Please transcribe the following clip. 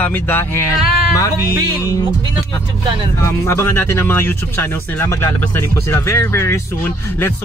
Kamida and Mavin. Mukbin ang YouTube channel ko. Abangan natin ang mga YouTube channels nila. Maglalabas na rin po sila very very soon. Let's